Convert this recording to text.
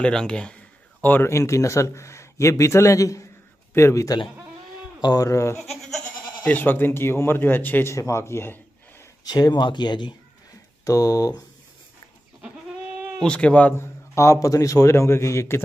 रंग हैं और इनकी नस्ल ये बीतल हैं जी, पेड़ बीतल हैं। और इस वक्त इनकी उम्र जो है 6-6 माह की है, 6 माह की है जी। तो उसके बाद आप पता नहीं सोच रहे होंगे कि ये कितना।